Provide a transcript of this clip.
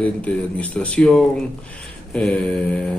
Gerente de administración,